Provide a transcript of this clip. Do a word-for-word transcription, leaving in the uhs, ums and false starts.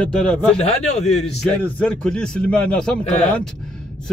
Dda Rabaḥ. تلهاني غديري. قال الزر كل سلمانة ثم قرانت.